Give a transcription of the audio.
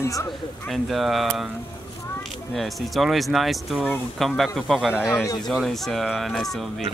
And yes, it's always nice to come back to Pokhara. Yes, it's always nice to be.